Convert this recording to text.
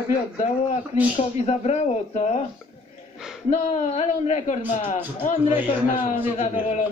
Oddało, a Klimkowi zabrało, co? No, ale on rekord ma. On rekord ma, on jest zadowolony.